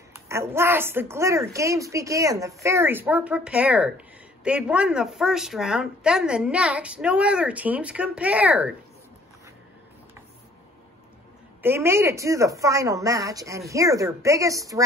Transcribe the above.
At last, the Glitter Games began. The fairies were prepared. They'd won the first round, then the next, no other teams compared. They made it to the final match, and here their biggest threat.